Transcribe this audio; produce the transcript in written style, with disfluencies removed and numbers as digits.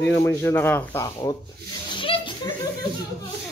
Hindi naman siya nakakatakot.